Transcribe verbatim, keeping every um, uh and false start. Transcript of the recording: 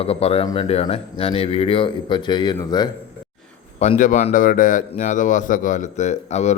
ഒക്കെ പറയാൻ വേണ്ടിയാണ് ഞാൻ ഈ വീഡിയോ ഇപ്പോൾ ചെയ്യുന്നത്. പഞ്ചപാണ്ഡവരുടെ അജ്ഞാതവാസ കാലത്ത് അവർ.